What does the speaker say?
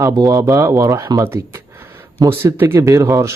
আবওয়াবা ওয়া রাহমাতিক। মসজিদ থেকে বের হওয়ার।